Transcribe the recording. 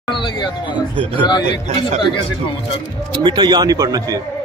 लगेगा तुम्हारा। कैसे खाऊं सर? मीठा यहाँ नहीं पड़ना चाहिए।